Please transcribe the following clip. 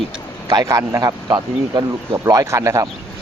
อีกหลายคันนะครับ จอดที่นี่ก็เกือบ100คันนะครับ